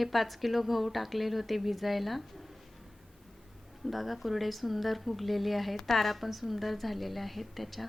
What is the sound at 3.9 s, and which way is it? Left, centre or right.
A woman's voice, centre.